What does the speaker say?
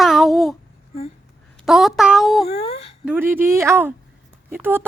ต่า ต่อเต่า ดูดีๆ เอ้า นี่ตัว